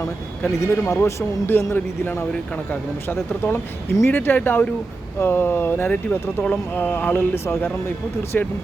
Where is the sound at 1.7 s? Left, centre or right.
Left.